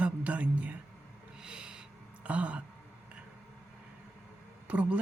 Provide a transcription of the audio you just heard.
Завдання. А проблема.